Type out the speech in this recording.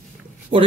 Por